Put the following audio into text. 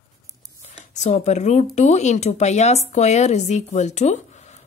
So அப்போ root 2 into pi r square is equal to